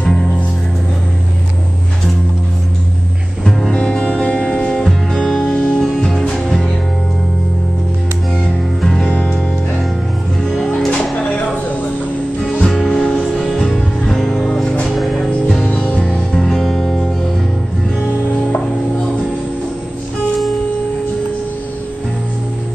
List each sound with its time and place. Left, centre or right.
3.4 s music: centre
4.8 s music: centre
9.0 s music: left
10.9 s music: left
12.5 s music: centre
15.7 s music: left
16.0 s music: centre